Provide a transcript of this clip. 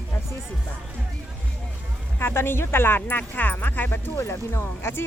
รับ40 บาท ค่ะ ตอนนี้อยู่ตลาดนัดค่ะ มาขายปลาทูแล้วพี่น้องอาชี